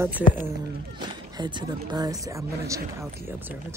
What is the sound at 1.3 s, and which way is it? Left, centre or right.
Speech, centre.